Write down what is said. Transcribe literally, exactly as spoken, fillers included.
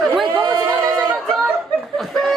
Güey, ¿cómo se canta esa canción?